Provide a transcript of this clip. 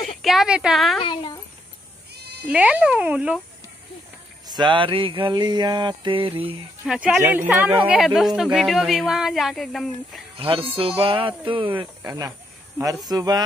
क्या बेटा ले लूं? लो। सारी गलियां तेरी। हाँ, चलिए शाम हो गया है दोस्तों, वीडियो भी वहाँ जाके एकदम। हर सुबह तू ना, हर सुबह।